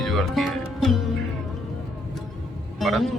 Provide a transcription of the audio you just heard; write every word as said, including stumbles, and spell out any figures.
वरती आहे. बराच.